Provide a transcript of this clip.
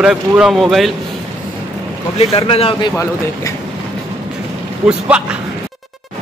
पूरा mobile. Public डर ना जाओ कहीं बालों देख के। पुष्पा।